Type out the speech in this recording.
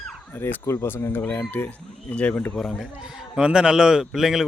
நிறைய ஸ்கூல் பசங்க இங்கே விளையாண்டுட்டு என்ஜாய் பண்ணிட்டு போகிறாங்க. இங்கே வந்தால் நல்ல பிள்ளைங்களுக்கு.